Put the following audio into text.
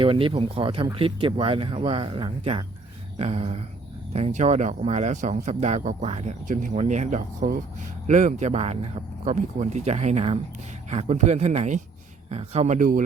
วันนี้ผมขอทำคลิปเก็บไว้นะครับว่าหลังจาก ทางช่อดอกออกมาแล้ว2 สัปดาห์กว่าๆเนี่ยจนถึงวันนี้ดอกเขาเริ่มจะบานนะครับ ก็ไม่ควรที่จะให้น้ำหากเพื่อนๆท่านไหน เข้ามาดู